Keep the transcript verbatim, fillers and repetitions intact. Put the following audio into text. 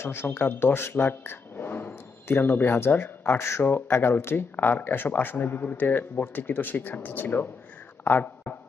আসন সংখ্যা দশ লাখ তিরানব্বই হাজার আটশো এগারোটি। আর এসব আসনের বিপরীতে ভর্তিকৃত শিক্ষার্থী ছিল আট।